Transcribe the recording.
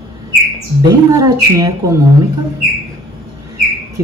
Bem baratinha, econômica. Que